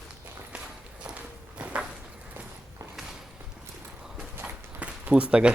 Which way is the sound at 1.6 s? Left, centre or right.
Centre.